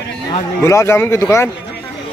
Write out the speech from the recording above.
गुलाब जामुन की दुकान।